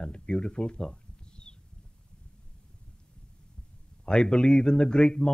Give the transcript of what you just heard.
And beautiful thoughts. I believe in the great